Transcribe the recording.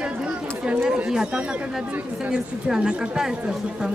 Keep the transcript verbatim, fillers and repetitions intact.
Один пенсіонер є, а там, напевно, один пенсіонер спеціально катається, щоб там.